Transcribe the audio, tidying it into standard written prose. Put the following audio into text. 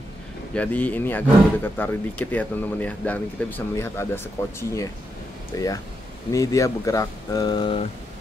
Jadi ini agak bergetar dikit ya teman-teman ya, dan kita bisa melihat ada sekocinya tuh ya. Ini dia bergerak.